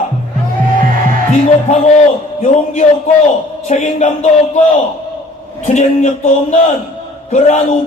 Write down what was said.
비겁하고 용기 없고 책임감도 없고 투쟁력도 없는 그러한.